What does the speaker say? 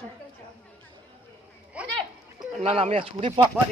না না, আমি আছি। ওরে বাবা।